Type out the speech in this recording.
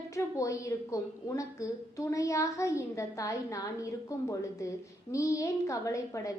போயிருக்கும் உனக்கு துணையாக இந்த தாய் நான் இருக்கும் பொழுது நீ ஏன் கவலைப்பட?